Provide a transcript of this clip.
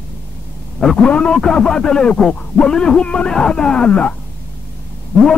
Alkuraanoo ka a fo ate le ye ko, wa minhum man ahada Allah. Moolu